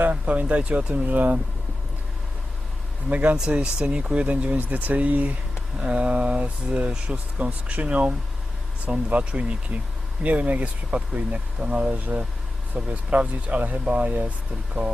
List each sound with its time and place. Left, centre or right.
0.0 s speech: right
3.1 s speech: right
3.3 s speech: centre